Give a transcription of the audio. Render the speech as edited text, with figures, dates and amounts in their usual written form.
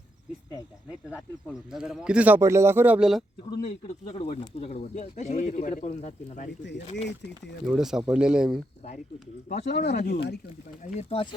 दिसतंय का? नाही तर जातील पळून दगड मोठा. किती सापडले दाखव रे आपल्याला. तिकडून नाही, इकडे तुझ्याकडे वडणार, तुझ्याकडे वडणार. तिकडे पळून जातील ना, बारीक होती. एवढे सापडलेले आहे मी. बारीक होती. टॉर्च लाव ना राजू. बारीक होती.